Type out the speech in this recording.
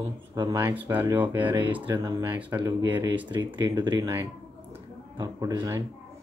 So the max value of A array is 3 and the max value of B array is 3. 3 into 3, 9. The output is 9.